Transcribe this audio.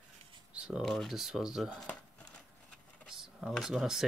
So this was the, I was gonna say.